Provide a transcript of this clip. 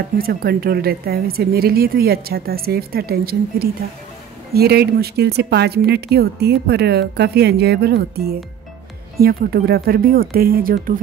में सब कंट्रोल रहता है। वैसे मेरे लिए तो ये अच्छा था, सेफ था, टेंशन फ्री था। ये राइड मुश्किल से 5 मिनट की होती है पर काफ़ी एंजॉयबल होती है। यहाँ फोटोग्राफर भी होते हैं जो टू।